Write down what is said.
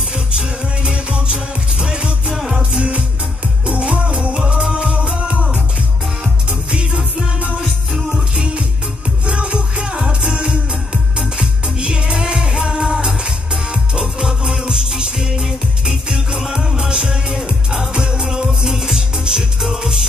Zaskoczenie w oczach twego taty. Wow, wow. Widząc nagość córki w rogu chaty. Yeah. Opadło już ciśnienie i tylko mam marzenie, aby ulotnić szybko.